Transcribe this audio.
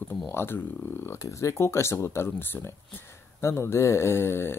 こともあるわけです。で、後悔したことってあるんですよね。なので、